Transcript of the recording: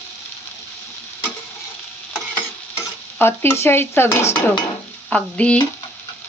अतिशय चविष्ट, अगदी.